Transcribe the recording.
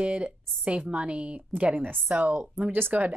Did save money getting this. So let me just go ahead.